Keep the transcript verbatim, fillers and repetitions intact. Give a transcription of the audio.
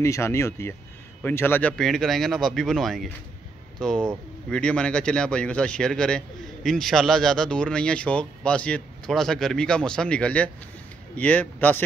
निशानी होती है। तो इंशाल्लाह जब पेंट कराएंगे ना, वह भी बनवाएंगे। तो वीडियो मैंने कहा चलें आप भाइयों के साथ शेयर करें। इंशाल्लाह ज़्यादा दूर नहीं है शौक़, बस ये थोड़ा सा गर्मी का मौसम निकल जाए, ये दस।